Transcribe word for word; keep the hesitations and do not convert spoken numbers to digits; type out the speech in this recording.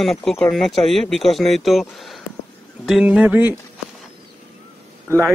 आपको करना चाहिए, because नहीं तो दिन में भी लाइट।